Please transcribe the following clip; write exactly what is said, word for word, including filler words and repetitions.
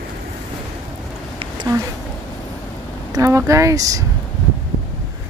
Tawa guys.